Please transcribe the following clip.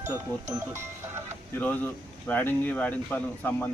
కోరుకుంటూ ఈరోజు వేడంగిపాలెం సంబంధించి.